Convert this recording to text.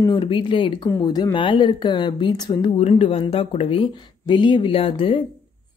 இன்னொரு பீட்டில் எடுக்கும்போது மேலே இருக்க பீட்ஸ் வந்து உருண்டு வந்தால் கூடவே வெளியே விழாது.